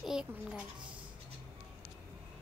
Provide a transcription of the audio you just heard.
एक minute guys.